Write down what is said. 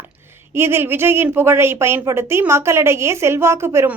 இதில் விஜயின் புகழை பயன்படுத்தி மக்களிடையே செல்வாக்கு பெறும்.